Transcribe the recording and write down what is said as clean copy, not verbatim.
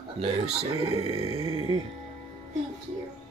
Lucy. Thank you.